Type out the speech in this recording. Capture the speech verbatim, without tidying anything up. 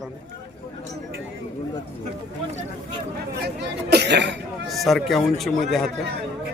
सारख्या उंचीमध्ये हात.